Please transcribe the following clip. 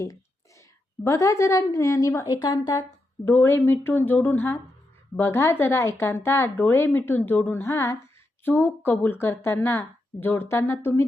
बघा जरा एकांतात डोळे मिटून जोडून हात, बघा जरा एकांतात डोळे मिटून जोडून हात, चूक कबूल करताना जोडताना तुम्ही.